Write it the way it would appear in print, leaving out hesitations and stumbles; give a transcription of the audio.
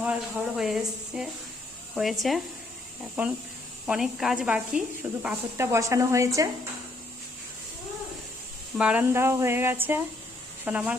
আমার ঘর হয়েছে, এখন অনেক কাজ বাকি, শুধু পাথরটা বসানো হয়েছে, বারান্দাও হয়ে গেছে। সোনামার।